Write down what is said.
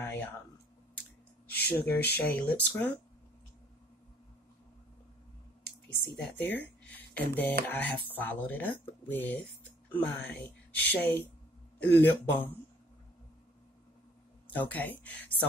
Sugar Shea Lip Scrub. You see that there? And then I have followed it up with my Shea Lip Balm. Okay, so